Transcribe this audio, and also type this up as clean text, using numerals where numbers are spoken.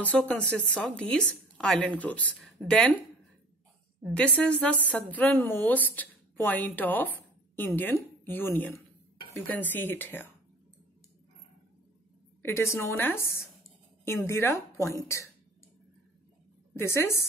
Also consists of these island groups. Then this is the southernmost point of Indian Union. You can see it here. It is known as Indira Point. This is